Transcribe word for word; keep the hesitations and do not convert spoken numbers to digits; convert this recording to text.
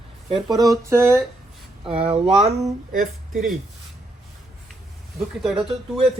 এরপরে হচ্ছে one F three, দুঃখিত, এটা হচ্ছে টু এ।